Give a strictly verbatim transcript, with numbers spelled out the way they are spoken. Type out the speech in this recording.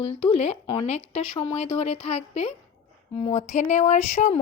তুলতুলে অনেকটা সময় ধরে থাকবে। মথে নেওয়ার সময়।